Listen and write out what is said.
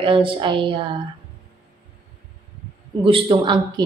Else ay gustong angkin.